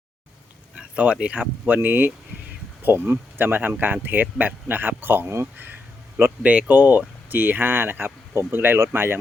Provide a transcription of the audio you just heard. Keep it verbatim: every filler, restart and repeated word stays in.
สวัสดีครับ วันนี้ ผมจะมาทำการ test แบตนะครับของ รถเดโก้ จี ห้า นะครับ ผมเพิ่งได้รถมายัง